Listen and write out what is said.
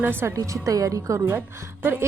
बनवण्यासाठीची तयारी करूयात. तर.